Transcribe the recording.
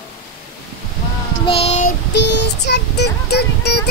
Baby shark.